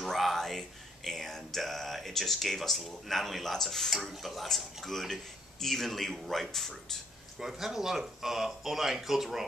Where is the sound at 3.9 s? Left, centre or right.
Centre.